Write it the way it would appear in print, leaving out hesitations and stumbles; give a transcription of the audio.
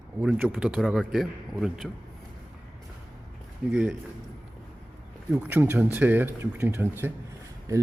오른쪽부터 돌아갈게요. 오른쪽. 이게 6층 전체예요. 6층 전체.